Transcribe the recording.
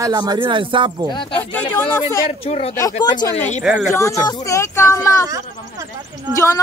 La madrina del sapo. Es que yo no sé. Churros de lo que tengo de ahí. Yo no sé, cama. Yo no.